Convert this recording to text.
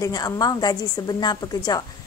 Dengan amount gaji sebenar pekerja.